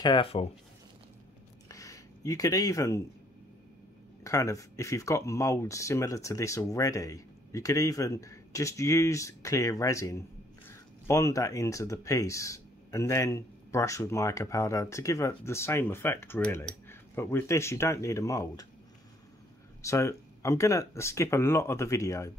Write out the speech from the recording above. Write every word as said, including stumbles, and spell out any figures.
Careful. You could even kind of, if you've got molds similar to this already, you could even just use clear resin, bond that into the piece, and then brush with mica powder to give it the same effect really. But with this you don't need a mold. So I'm gonna skip a lot of the video.